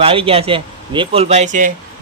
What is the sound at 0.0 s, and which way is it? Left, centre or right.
A man's voice, right.